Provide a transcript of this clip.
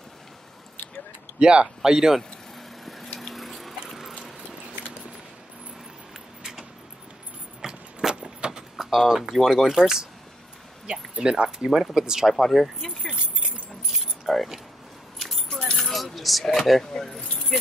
Yeah, how you doing? You want to go in first? Yeah. And then you might have to put this tripod here. Yeah, sure. All right. Hello. Just go there.